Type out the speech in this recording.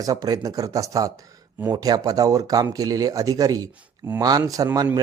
प्रयत्न करत असतात. मोठ्या पदावर काम केलेले अधिकारी मान सन्मान.